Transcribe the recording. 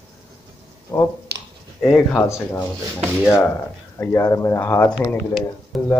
और एक हाथ से काम करना यार, यार मेरा हाथ नहीं निकलेगा।